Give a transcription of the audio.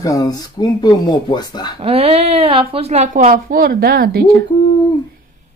Cam scumpă mopul ăsta. E, a fost la coafor, da, deci. Cucu.